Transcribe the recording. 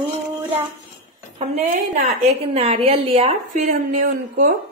हमने ना एक नारियल लिया, फिर हमने उनको।